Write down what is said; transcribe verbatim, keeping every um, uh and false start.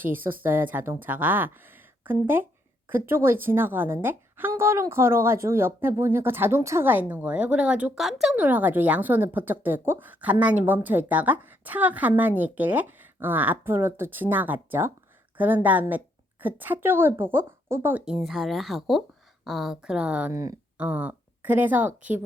있었어요, 자동차가. 근데 그쪽을 지나가는데 한 걸음 걸어가지고 옆에 보니까 자동차가 있는 거예요. 그래가지고 깜짝 놀라가지고 양손을 번쩍 들고 가만히 멈춰 있다가 차가 가만히 있길래 어, 앞으로 또 지나갔죠. 그런 다음에 그 차 쪽을 보고 꾸벅 인사를 하고 어, 그런 어, 그래서 기분.